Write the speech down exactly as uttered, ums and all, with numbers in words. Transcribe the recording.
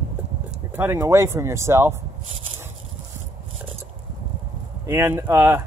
You're cutting away from yourself. And uh,